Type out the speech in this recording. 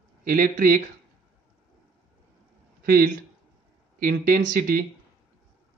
Electric field intensity.